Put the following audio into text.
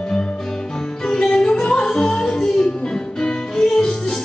Nem o meu olhar digo que este.